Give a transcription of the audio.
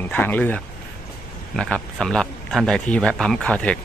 ทางเลือก นะครับสำหรับท่านใดที่แวะปั๊มคาเทค